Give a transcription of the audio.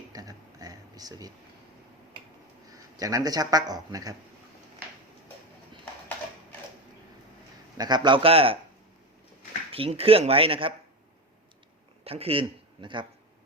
นะครับปิดสวิตช์ จากนั้นก็ชักปลั๊กออกนะครับ เราก็ ทิ้งเครื่องไว้นะครับ ทั้งคืนนะครับ